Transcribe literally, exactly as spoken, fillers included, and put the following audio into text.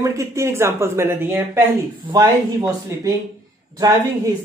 की तीन एग्जांपल्स मैंने दिए हैं। पहली, while he was sleeping, driving his।